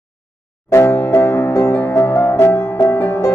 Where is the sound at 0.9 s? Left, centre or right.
Left.